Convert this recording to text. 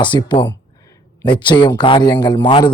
வாசிப்போம். நிச்சயம் காரியங்கள் மாறுதல்.